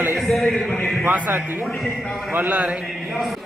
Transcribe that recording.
வாசாத்தி, வல்லாரை.